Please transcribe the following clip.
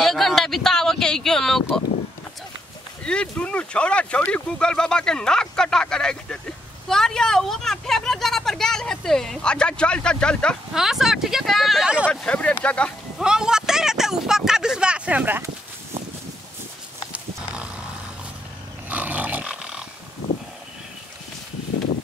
एक घंटा बिताबो के क्यों नको। ई दुनू छौड़ा छौड़ी गूगल बाबा के नाक कटा के राखि देतै। सर यो वो अपना फेवरेट जगह पर गेल हेतै। अच्छा चल त चल त। हां सर ठीक है, चलो फेवरेट जगह। हां ओतै हेतै, उ पक्का विश्वास है हमरा।